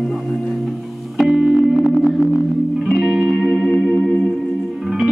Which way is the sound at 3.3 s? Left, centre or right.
Centre.